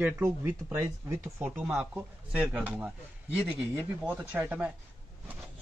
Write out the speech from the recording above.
Catalogue with price with photo मैं आपको share कर दूंगा। ये देखिए, ये भी बहुत अच्छा आइटम है।